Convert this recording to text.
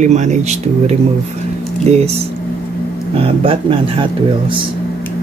Managed to remove this Batman Hot Wheels.